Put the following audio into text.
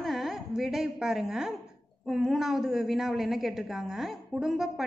விடை பாருங்க. மூணாவது வினாவில் என்ன கேட்டிருக்காங்க? குடும்ப